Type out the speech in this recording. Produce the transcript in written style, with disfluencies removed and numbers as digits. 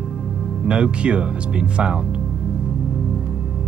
No cure has been found.